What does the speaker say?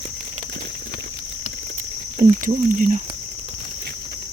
เป็นจุ่มอยู่เนาะ